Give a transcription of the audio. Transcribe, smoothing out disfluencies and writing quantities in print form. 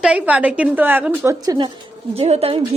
পারে, কিন্তু এখন করছে না, যেহেতু আমি।